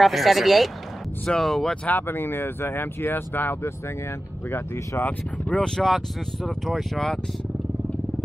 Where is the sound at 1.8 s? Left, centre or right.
Left.